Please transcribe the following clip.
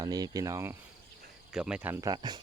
ตอนนี้พี่น้อง เกือบไม่ทันพระ